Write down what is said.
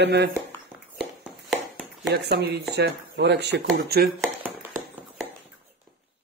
Jak sami widzicie, worek się kurczy.